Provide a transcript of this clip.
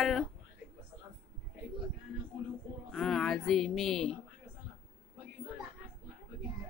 Azimi.